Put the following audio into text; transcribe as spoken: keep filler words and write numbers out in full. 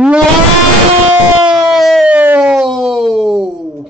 Whoa!